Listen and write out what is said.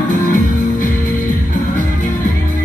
(no speech)